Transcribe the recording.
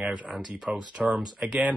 Out anti-post terms. Again,